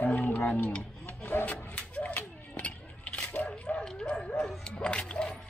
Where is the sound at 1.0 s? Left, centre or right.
Left.